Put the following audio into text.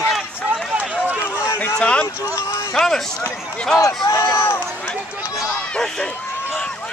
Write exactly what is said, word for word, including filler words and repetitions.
Hey, Tom. Thomas. Thomas.